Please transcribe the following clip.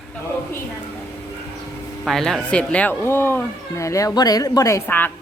กับพวกพี่นั้น ไปแล้วเสร็จแล้ว โอ้เหนื่อยแล้วบ่ได้สาก